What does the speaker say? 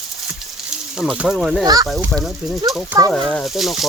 Mas khawb no nej pais ub pais no twg nej tsis paub khawb, tej no qhuav.